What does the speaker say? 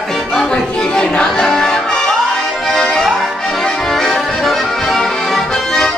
Огоньки не надо.